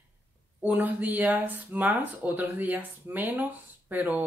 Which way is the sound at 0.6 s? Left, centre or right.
Right.